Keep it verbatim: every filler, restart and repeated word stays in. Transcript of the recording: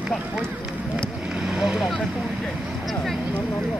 Touch, boys. Well done, red ball again.